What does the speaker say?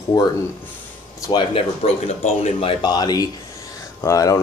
Important. That's why I've never broken a bone in my body. I don't